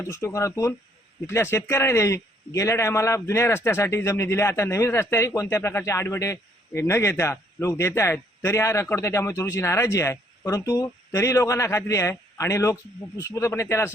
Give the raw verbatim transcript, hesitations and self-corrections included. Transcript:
दृष्टिकोनातून इथल्या शेतकऱ्यांनी गेल्या टायमाला जुन्या रस्त्यासाठी जमिनी दिल्या, आता नवीन रस्त्याही कोणत्या प्रकारचे आडवेडे न घेता लोक देत आहेत, तरी हा रखडतो, त्यामुळे थोडीशी नाराजी आहे. परंतु तरी लोकांना खात्री आहे आणि लोक पुस्फूर्तपणे त्याला.